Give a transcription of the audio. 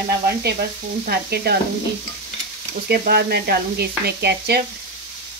मैं 1 table spoon भर के डालूँगी। उसके बाद मैं डालूँगी इसमें केचप।